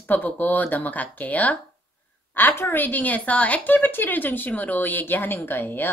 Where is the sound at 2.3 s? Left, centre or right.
Left.